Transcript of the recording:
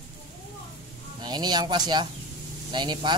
Nah, ini yang pas ya. Nah, ini pas.